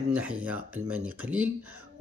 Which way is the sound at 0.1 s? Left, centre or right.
Centre.